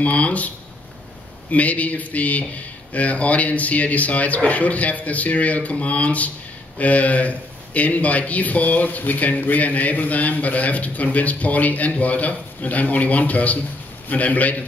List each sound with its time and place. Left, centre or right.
0.0 s speech: left
1.5 s a man's voice: left